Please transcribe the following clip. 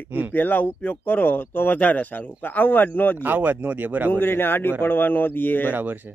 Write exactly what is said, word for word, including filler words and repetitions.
એ પહેલા ઉપયોગ કરો તો વધારે સારું, કે આવવા જ ન દે, આવવા જ ન દે, બરાબર. ડુંગળીને આડી પડવા ન દે. બરાબર છે.